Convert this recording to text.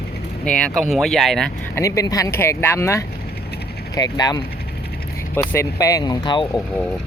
เนี่ยก็หัวใหญ่นะ อันนี้เป็นพันธุ์แขกดำนะ แขกดำ เปอร์เซ็นต์แป้งของเขาโอ้โห